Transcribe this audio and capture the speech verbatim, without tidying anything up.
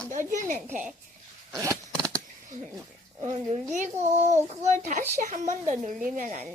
눌러주면 돼. 어, 눌리고 그걸 다시 한 번 더 눌리면 안.